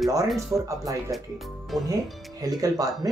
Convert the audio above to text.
Lorentz force apply करके उन्हें helical path में।